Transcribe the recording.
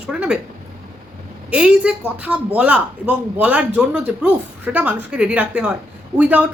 করে নেবে? এই যে কথা বলা এবং বলার জন্য যে প্রুফ, সেটা মানুষকে রেডি রাখতে হয়। উইদাউট।